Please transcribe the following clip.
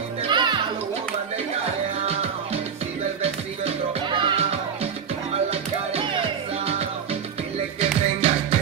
A los woman de. Si ve el vecino estropeado, a la cara cansado, dile que venga.